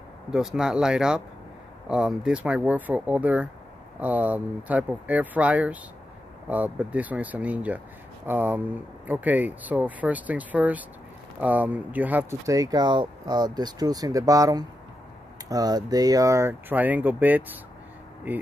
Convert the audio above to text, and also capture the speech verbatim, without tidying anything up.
Does not light up. Um, this might work for other um, type of air fryers, uh, but this one is a Ninja. Um, okay, so first things first, um, you have to take out uh, the screws in the bottom. Uh, they are triangle bits.